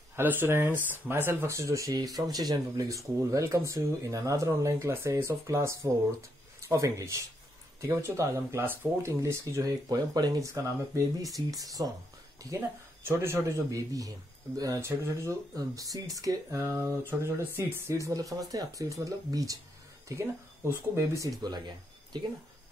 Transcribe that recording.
Hello students, myself Akshay Joshi from Shri Jain Public School welcomes you in another online classes of class 4th of English. ठीक है बच्चों, तो आज हम class 4th English की जो है एक पोएम पढ़ेंगे जिसका नाम है baby seeds song. ठीक है ना, छोटे छोटे जो बेबी हैं, छोटे छोटे जो सीड्स के, छोटे छोटे सीड्स, सीड्स मतलब समझते हैं आप, सीड्स मतलब बीज, ठीक है ना, उसको बेबी सीड्स बोला गया है, ठीक है ना।